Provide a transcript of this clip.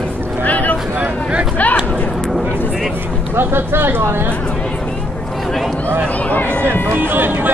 There you go. Got that tag on, Ann. All right.